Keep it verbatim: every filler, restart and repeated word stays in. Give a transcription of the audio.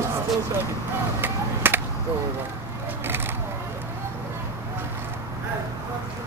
Don't worry about it.